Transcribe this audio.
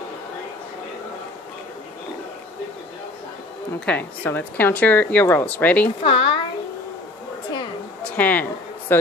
Okay, so let's count your rows. Ready? 5, 10. 10. So